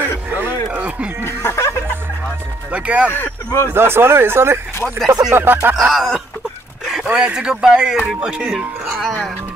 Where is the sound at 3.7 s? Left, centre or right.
Right.